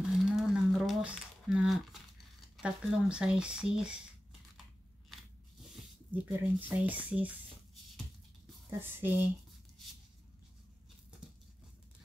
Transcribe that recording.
Ano, ng rose na tatlong sizes. Different sizes. Kasi